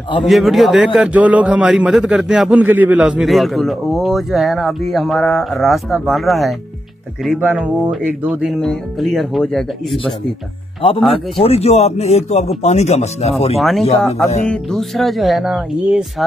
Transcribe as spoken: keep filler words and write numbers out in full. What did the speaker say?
ये वीडियो देखकर जो लोग हमारी मदद करते हैं, आप उनके लिए भी लाजमी दुआ। बिल्कुल, वो जो है ना, अभी हमारा रास्ता बन रहा है, तकरीबन वो एक दो दिन में क्लियर हो जाएगा इस बस्ती तक। आप हमें फौरी जो आपने, एक तो आपको पानी का मसला है। फौरी हाँ, पानी का। अभी दूसरा जो है ना, ये।